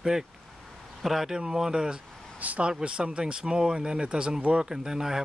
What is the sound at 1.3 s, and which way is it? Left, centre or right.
Speech, centre.